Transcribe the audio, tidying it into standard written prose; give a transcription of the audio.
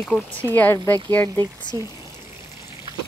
করছি আর ব্যাকয়ার্ড দেখছি।